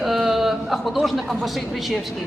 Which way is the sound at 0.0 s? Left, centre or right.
Centre.